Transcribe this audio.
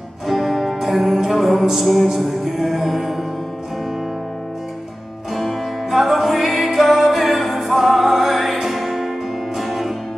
Pendulum swings again. Now the weak are vilified.